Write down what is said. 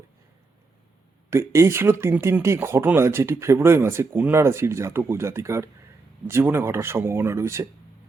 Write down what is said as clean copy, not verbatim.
তো এই ছিল তিনটি ঘটনা যেটি ফেব্রুয়ারি মাসে কন্যা রাশির জাতক ও জাতিকার জীবনে ঘটার সম্ভাবনা রয়েছে।